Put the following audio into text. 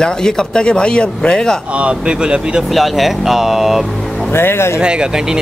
ये कब तक है भाई, अब रहेगा? बिल्कुल, अभी तो फ़िलहाल है, रहेगा। रहेगा, कंटिन्यू।